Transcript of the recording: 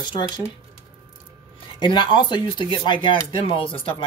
Structure. And then I also used to get like guys demos and stuff like.